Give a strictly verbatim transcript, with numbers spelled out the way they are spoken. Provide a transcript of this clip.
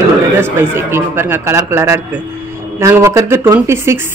Brothers bicycle இங்கே பாருங்கள், colour கலராக இருக்குது. நாங்கள் உட்காரது டுவெண்ட்டி சிக்ஸ்.